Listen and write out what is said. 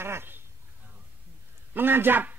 Mengandhap.